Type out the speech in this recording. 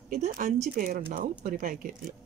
ഇത് 5 പേരുണ്ടാവും ഒരു പാക്കറ്റിൽ.